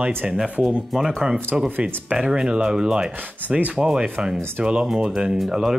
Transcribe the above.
Lighting. Therefore, monochrome photography, it's better in low light. So these Huawei phones do a lot more than a lot of